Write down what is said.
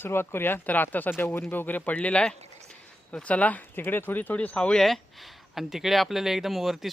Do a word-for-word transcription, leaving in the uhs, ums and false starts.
सुरुवात करूया. तर आता सध्या ऊन वगैरे पडलेलं आहे. तर चला, तिकडे थोडी थोडी सावळी आहे आणि तिकडे आपल्याला एकदम वरती.